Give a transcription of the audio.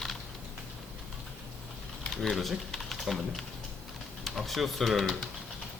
왜 이러지? 잠깐만요. axios를.